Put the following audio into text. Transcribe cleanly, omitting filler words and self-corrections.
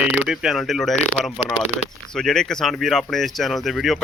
YouTube channel Dhillon dairy farm Barnala دے وچ۔ سو جیہڑے کسان ویر اپنے اس چینل تے ویڈیو۔